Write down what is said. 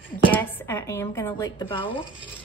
Yes, I am gonna lick the bowl.